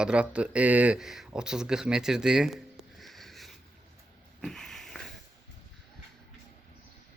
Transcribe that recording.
Kvadratdır, 30-40 metrdir.